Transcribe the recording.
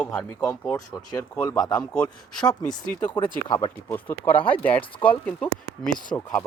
Vermicompost, সর্ষের খোল, বাদাম খোল সব মিশ্রিত করে যে খাবারটি প্রস্তুত করা হয়, that's call কিন্তু মিশ্র খাবার।